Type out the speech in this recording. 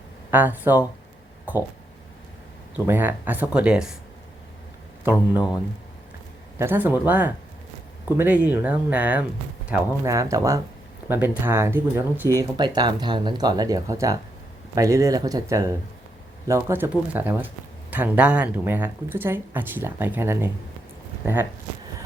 อาโซโค ถูกไหมฮะอาโซโคเดส ตรงโน้น แต่ถ้าสมมติว่า คุณไม่ได้ยืนอยู่หน้าห้องน้ำแถวห้องน้ำแต่ว่ามันเป็นทางที่คุณจะต้องชี้เขาไปตามทางนั้นก่อนแล้วเดี๋ยวเขาจะ ไปเรื่อยๆแล้วเขาจะเจอ เราก็จะพูดภาษาไทยว่าทางด้านถูกไหมฮะ คุณก็ใช้อาชิระไปแค่นั้นเอง นะฮะ